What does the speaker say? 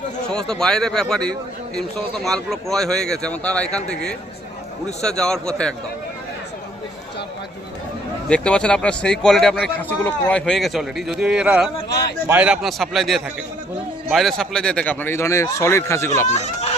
সমস্ত বাইরে ব্যাপারীর এই সমস্ত মালগুলো ক্রয় হয়ে গেছে এবং তারা এখান থেকে উড়িষ্যা যাওয়ার পথে একদম। দেখতে পাচ্ছেন আপনার সেই কোয়ালিটি আপনার এই খাসিগুলো ক্রয় হয়ে গেছে অলরেডি। যদিও এরা বাইরে আপনার সাপ্লাই দিয়ে থাকে, বাইরে সাপ্লাই দিয়ে থাকে আপনার এই ধরনের সলিড খাসিগুলো আপনার।